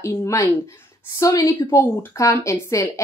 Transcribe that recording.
in mind. So many people would come and sell.